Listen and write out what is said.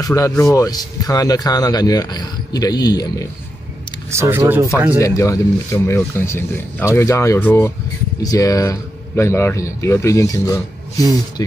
出来之后，看看这看看那，感觉哎呀，一点意义也没有。所以说就放弃剪辑了，就没有更新。对，然后又加上有时候一些乱七八糟的事情，比如说最近停更，这。